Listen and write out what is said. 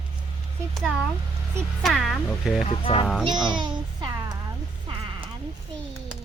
12 13 โอเค13 หนึ่งสองสามสี่